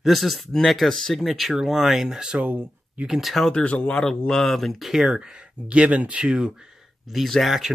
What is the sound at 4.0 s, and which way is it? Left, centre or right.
Speech, centre.